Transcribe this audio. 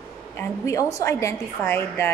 And we also identified that